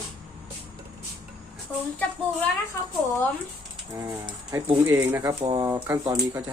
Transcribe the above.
ผมจะปรุงแล้วนะครับผม ให้ปรุงเองนะครับ พอขั้นตอนนี้เขาจะ